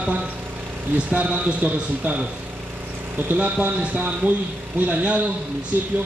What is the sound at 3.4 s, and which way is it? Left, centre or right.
Speech, right.